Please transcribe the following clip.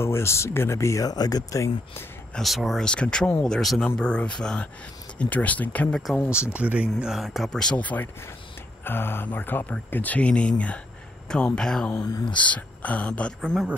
Is going to be a good thing as far as control. There's a number of interesting chemicals, including copper sulfite or copper-containing compounds. But remember,